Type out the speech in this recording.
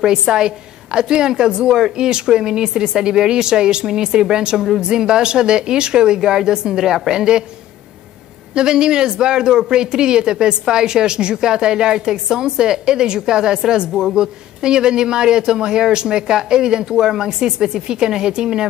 Prej saj. Aty janë kallëzuar ish-kryeministri Sali Berisha, ish-ministri i Brendshëm Lulzim Basha dhe ish-kreu i Gardës Ndrea Prendi. Në vendimin e zbardhur prej 35 faqesh, Gjykata e Lartë thekson se edhe Gjykata e Strasburgut në një vendimmarrje të mëhershme ka evidentuar mangësi specifike në hetimin e.